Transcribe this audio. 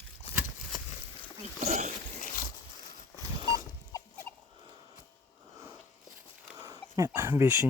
Ні, більше.